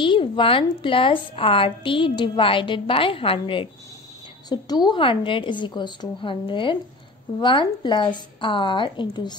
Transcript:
1 plus RT divided by 100. So 200 is equals to 100. 1 plus R into